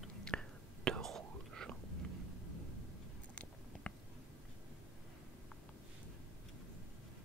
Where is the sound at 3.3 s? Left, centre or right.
Centre.